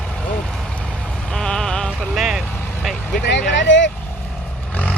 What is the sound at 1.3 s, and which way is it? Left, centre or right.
Music, centre.